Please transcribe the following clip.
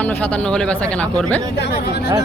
57 হলে বেচা কেনা করবে।